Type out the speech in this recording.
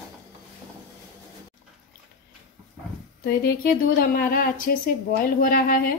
तो ये देखिए दूध हमारा अच्छे से बॉईल हो रहा है।